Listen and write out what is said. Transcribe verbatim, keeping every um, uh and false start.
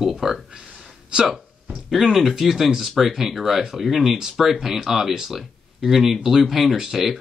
Cool part. So, you're gonna need a few things to spray paint your rifle. You're gonna need spray paint, obviously. You're gonna need blue painter's tape.